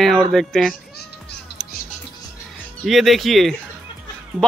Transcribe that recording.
और देखते हैं। ये देखिए।